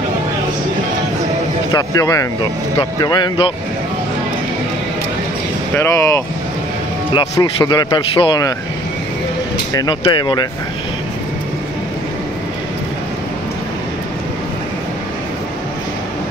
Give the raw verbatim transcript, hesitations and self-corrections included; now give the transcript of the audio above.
Sta piovendo, sta piovendo, però l'afflusso delle persone è notevole.